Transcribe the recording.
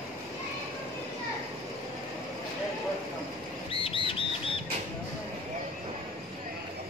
(no speech)